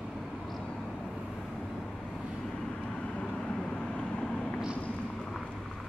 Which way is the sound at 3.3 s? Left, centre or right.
Centre.